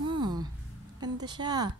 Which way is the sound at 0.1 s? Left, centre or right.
Centre.